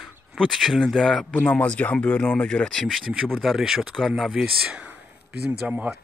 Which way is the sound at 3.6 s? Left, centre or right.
Centre.